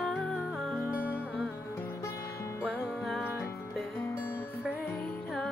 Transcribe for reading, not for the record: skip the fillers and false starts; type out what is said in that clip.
Well, I've been afraid.